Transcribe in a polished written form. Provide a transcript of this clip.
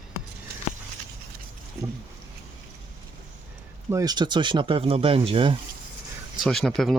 No jeszcze coś na pewno będzie. Coś na pewno.